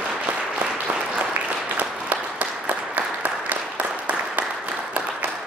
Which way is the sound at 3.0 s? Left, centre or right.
Right.